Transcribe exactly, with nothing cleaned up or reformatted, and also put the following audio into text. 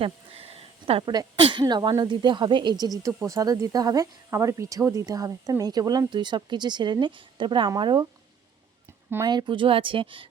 তারপরে লবণও দিতে হবে, এই যে ঋতু প্রসাদও দিতে হবে, আবার পিঠেও দিতে হবে। তো মেয়েকে বললাম তুই সব কিছু সেরে নে, তারপরে আমারও মায়ের পুজো আছে।